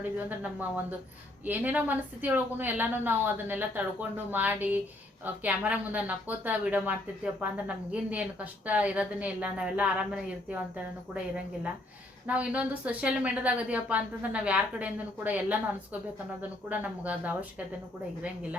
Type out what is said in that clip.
ನೋಡಿದ್ವಿ ಅಂದ್ರೆ ನಮ್ಮ ಒಂದು ಏನೇನೋ ಮನಸ್ಥಿತಿ ಒಳಗೂ ಎಲ್ಲನೂ ನಾವು ಅದನ್ನೆಲ್ಲ ತಡ್ಕೊಂಡು ಮಾಡಿ ಕ್ಯಾಮರಾ ಮುಂದೆ ನಕ್ಕೋತಾ ವಿಡಿಯೋ ಮಾಡ್ತಿರ್ತೀವಪ್ಪ ಅಂದ್ರೆ ನಮ್ಗಿಂದ ಏನು ಕಷ್ಟ ಇರೋದನ್ನೇ ಇಲ್ಲ, ನಾವೆಲ್ಲ ಆರಾಮನೇ ಇರ್ತೀವಿ ಅಂತನೂ ಕೂಡ ಇರಂಗಿಲ್ಲ. ನಾವು ಇನ್ನೊಂದು ಸೋಷಿಯಲ್ ಮೀಡಿಯಾದಾಗ ಅದೀವಪ್ಪ ಅಂತಂದ್ರೆ ನಾವು ಯಾರ ಕಡೆಯಿಂದನೂ ಕೂಡ ಎಲ್ಲನೂ ಅನ್ಸ್ಕೋಬೇಕು ಅನ್ನೋದನ್ನು ಕೂಡ ನಮ್ಗೆ ಅದು ಅವಶ್ಯಕತೆನೂ ಕೂಡ ಇರಂಗಿಲ್ಲ.